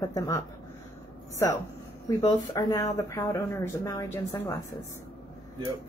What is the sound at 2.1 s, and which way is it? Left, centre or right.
A woman's voice, centre.